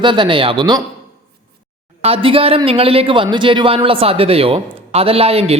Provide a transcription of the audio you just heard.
തന്നെയാകുന്നു. അധികാരം നിങ്ങളിലേക്ക് വന്നു ചേരുവാനുള്ള സാധ്യതയോ അതല്ല എങ്കിൽ.